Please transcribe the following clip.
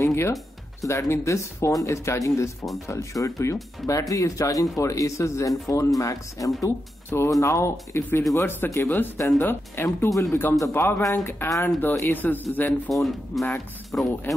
Here. So that means this phone is charging this phone. So I'll show it to you. Battery is charging for Asus Zenfone Max M2. So now if we reverse the cables, then the M2 will become the power bank and the Asus Zenfone Max Pro.